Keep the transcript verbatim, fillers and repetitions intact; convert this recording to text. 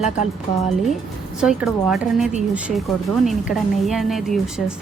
ఇలా కలుపుకోవాలి. సో ఇక్కడ వాటర్ అనేది యూజ్ చేయకూడదు. నేను ఇక్కడ నెయ్యి అనేది యూజ్ చేస్తాను.